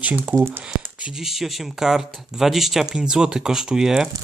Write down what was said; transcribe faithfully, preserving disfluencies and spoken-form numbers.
Odcinku trzydzieści osiem kart, dwadzieścia pięć złotych kosztuje.